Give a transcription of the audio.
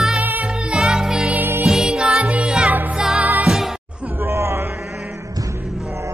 I'm laughing on the outside. Crying.